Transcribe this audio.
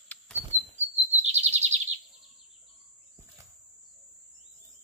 (no speech)